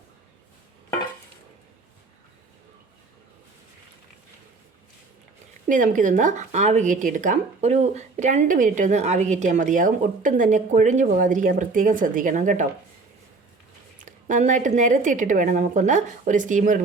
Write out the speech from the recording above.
ഇനി നമുക്കിതൊന്ന് ആവി കയറ്റിയെടുക്കാം. ഒരു 2 മിനിറ്റ് ഒന്ന് ആവി കയറ്റിയാൽ മതിയാകും. ഒട്ടും തന്നെ കൊഴിഞ്ഞു പോകാതിരിക്കാൻ പ്രത്യേകം ശ്രദ്ധിക്കണം കേട്ടോ. നന്നായിട്ട് നിരത്തിയിട്ടിട്ട് വേണം നമുക്കൊന്ന് ഒരു സ്റ്റീമർ.